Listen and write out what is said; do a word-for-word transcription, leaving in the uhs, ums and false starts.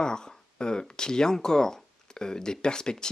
Euh, qu'il y a encore euh, des perspectives.